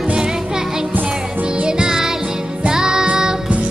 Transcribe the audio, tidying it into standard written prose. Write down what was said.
America and Caribbean islands. Oh.